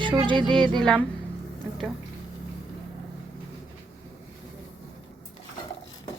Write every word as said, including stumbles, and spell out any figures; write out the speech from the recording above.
সুজি দিয়ে দিলাম একটু।